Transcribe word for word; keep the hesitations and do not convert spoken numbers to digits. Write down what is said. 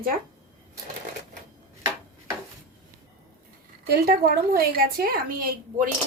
যাক। তেলটা গরম হয়ে গেছে, আমি এই বড়িগুলো।